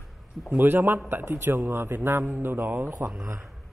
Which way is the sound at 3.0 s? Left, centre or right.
Right.